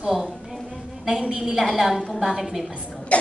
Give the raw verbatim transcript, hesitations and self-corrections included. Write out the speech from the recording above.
Na hindi nila alam kung bakit may Pasko.